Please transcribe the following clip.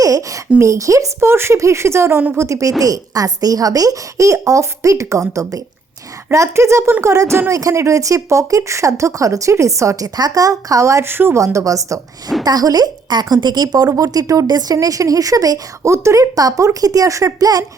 মেঘের স্পর্শে ভেসে যাওয়ার অনুভূতি পেতে আসতেই হবে এই অফবিট গন্তব্যে। রাত্রি যাপন করার জন্য এখানে রয়েছে পকেট সাধ্য খরচে রিসর্টে থাকা খাওয়ার সুবন্দোবস্ত। তাহলে এখন থেকেই পরবর্তী ট্যুর ডেস্টিনেশন হিসেবে উত্তরের পাপড় খেতে আসার প্ল্যান।